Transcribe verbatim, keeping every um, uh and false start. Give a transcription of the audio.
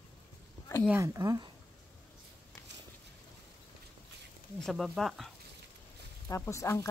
Ayan, oh. Yung sa baba. Tapos ang